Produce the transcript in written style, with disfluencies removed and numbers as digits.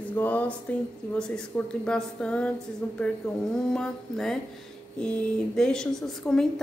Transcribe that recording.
Gostem, que vocês curtem bastante, vocês não percam uma, né? E deixem seus comentários.